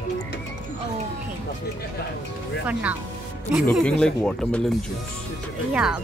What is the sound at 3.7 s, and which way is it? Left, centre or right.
Speech, centre.